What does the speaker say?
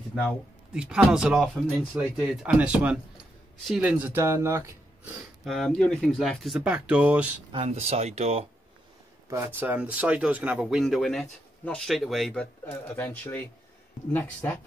Now, these panels are off and insulated, and this one. Ceilings are done, look. The only things left is the back doors and the side door. But the side door's going to have a window in it. Not straight away, but eventually. Next step.